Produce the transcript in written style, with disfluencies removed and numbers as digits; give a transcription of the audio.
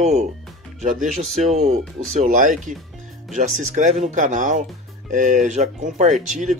Já deixa o seu like, já se inscreve no canal, já compartilha.